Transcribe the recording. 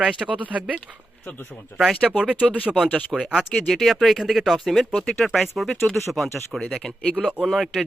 প্রাইসটা কত থাকবে? 1450। প্রাইসটা পড়বে 1450 করে। আজকে যেটাই আপনারা এখান থেকে টপস নেবেন প্রত্যেকটার প্রাইস পড়বে 1450 করে। দেখেন এগুলো অন্য একটা।